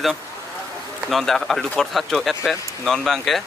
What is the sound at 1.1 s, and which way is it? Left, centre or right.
Speech, centre.